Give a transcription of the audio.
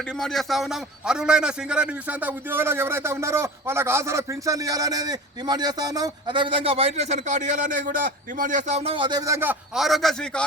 Demand చేస్తా ఉన్నాం. అర్హులైన సింగరేణి విశ్రాంత ఉద్యోగులు ఎవరైతే ఉన్నారో వాళ్ళకి ఆసరా పింఛన్లు ఇవ్వాలనేది డిమాండ్ చేస్తా ఉన్నాం. అదేవిధంగా white ration card ఇవ్వాలనేది కూడా డిమాండ్ చేస్తా ఉన్నాం. అదేవిధంగా ఆరోగ్యశ్రీ కార్డు.